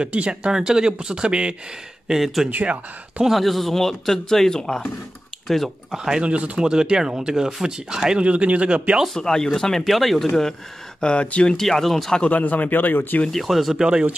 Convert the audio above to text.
地线，当然这个就不是特别准确啊。通常就是通过这一种啊，这种，还有一种就是通过这个电容这个负极，还有一种就是根据这个标识啊，有的上面标的有这个GND 啊，这种插口端子上面标的有 GND，或者是标的有。